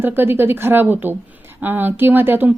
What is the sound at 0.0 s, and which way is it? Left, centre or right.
A woman's voice, right.